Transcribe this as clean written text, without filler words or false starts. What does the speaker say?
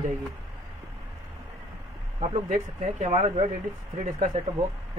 जाएगी। आप लोग देख सकते हैं कि हमारा जो है DD free dish का सेटअप बॉक्स।